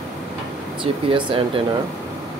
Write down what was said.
GPS antenna.